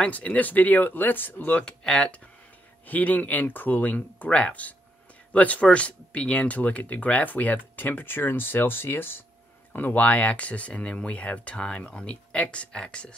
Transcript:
In this video, let's look at heating and cooling graphs. Let's first begin to look at the graph. We have temperature in Celsius on the y-axis, and then we have time on the x-axis.